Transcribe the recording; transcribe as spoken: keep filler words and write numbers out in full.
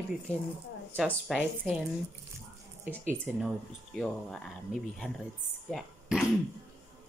You can just buy ten, it's no, your uh, maybe hundreds, yeah.